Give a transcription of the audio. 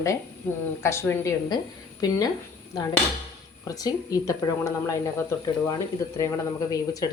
കശുവണ്ടിയുണ്ട്. പിന്നെ ഇതാണ്ട് കുറച്ച് ഈത്തപ്പഴം കൂടെ നമ്മൾ അതിനകത്തോട്ടിടുവാണ്. ഇത് ഇത്രയും കൂടെ നമുക്ക് വേവിച്ചെടുത്ത്.